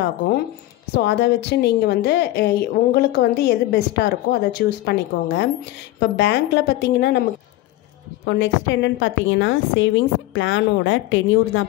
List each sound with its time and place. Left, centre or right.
0.9 s a woman's voice: left
8.3 s a woman's voice: left